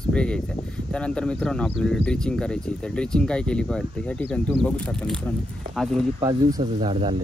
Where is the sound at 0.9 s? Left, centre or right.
Centre.